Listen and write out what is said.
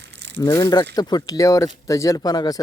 नवीन रक्त फुटल्यावर तजेलपणा कसा.